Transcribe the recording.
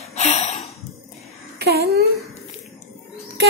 Kan.